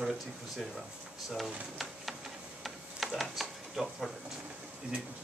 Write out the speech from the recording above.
Product equals 0. So that dot product is equal to